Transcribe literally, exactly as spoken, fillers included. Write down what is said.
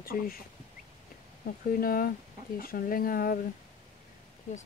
Natürlich noch Hühner, die ich schon länger habe, die das